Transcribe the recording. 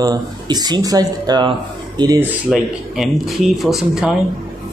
It seems like it is like empty for some time.